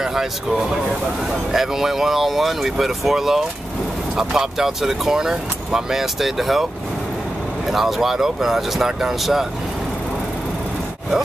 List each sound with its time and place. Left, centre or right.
0.0 s speech: centre
7.7 s speech: centre